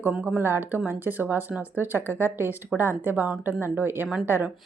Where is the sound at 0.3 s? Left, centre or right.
Right.